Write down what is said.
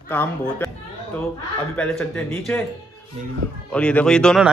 काम बहुत है। तो अभी पहले चलते हैं नीचे। और ये देखो ये दोनों।